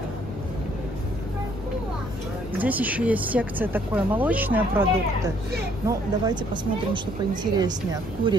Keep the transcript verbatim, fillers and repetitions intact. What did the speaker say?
Здесь еще есть секция такое молочные продукты. Но давайте посмотрим, что поинтереснее. Курица.